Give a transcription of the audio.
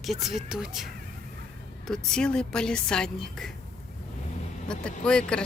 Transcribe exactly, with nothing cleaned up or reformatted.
Цвітуть. Тут цілий палісадник. Ось такої.